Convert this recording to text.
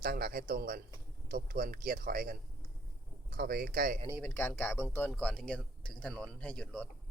ตั้งหลักให้ตรงก่อน ทบทวนเกียร์ถอยกัน เข้าไปใกล้ๆ อันนี้เป็นการกะเบื้องต้นก่อนถึงจะถึงถนนให้หยุดรถ